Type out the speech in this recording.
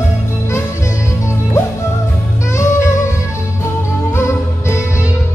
(no speech)